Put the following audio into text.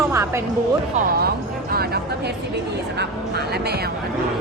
ค่ะเป็นบูธของ Dr. Pet CBD สำหรับหมาและแมวนะคะ